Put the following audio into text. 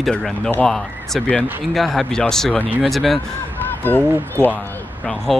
的人的话，这边应该还比较适合你，因为这边博物馆，然后。